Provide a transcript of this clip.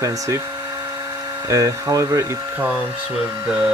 Expensive. However, it comes with the